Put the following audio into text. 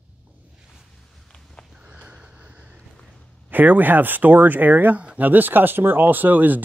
Here we have storage area. Now this customer also is